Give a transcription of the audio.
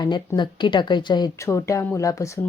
पाण्यात नक्की टाकायचे आहेत. छोट्या मुलापासून.